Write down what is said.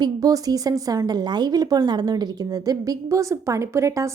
Big boss season 7-ന്റെ ലൈവിൽ ഇപ്പോൾ നടന്നുകൊണ്ടിരിക്കുന്നത്. Big boss പണിപ്പുര task.